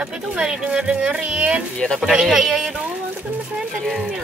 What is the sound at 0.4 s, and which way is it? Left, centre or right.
Speech, centre.